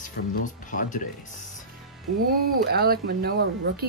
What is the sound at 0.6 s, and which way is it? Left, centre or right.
Speech, centre.